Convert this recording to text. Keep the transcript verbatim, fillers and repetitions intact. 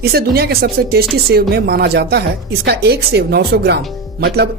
इसे दुनिया के सबसे टेस्टी सेब में माना जाता है। इसका एक सेब नौ सौ ग्राम मतलब।